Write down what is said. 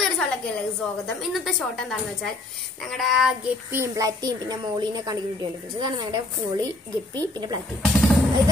ഷോട്ടിലേക്ക് സ്വാഗതം. ഇന്നത്തെ ഷോട്ട് എന്താണെന്ന് വെച്ചാൽ ഞങ്ങളുടെ ഗപ്പിയും പ്ലാറ്റിയും പിന്നെ മോളീനെ കാണിക്കുന്ന വീഡിയോ ഉണ്ട്. ഇതാണ് ഞങ്ങളുടെ മോളി, ഗപ്പി പിന്നെ പ്ലാറ്റി. ഇത്.